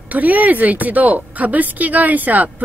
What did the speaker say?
とりあえず一度株式会社プ